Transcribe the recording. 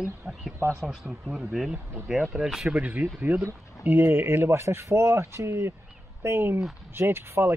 Aqui passa uma estrutura dele, por dentro é de fibra de vidro. E ele é bastante forte. Tem gente que fala